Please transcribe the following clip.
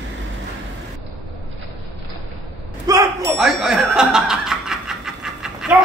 아이, 아이.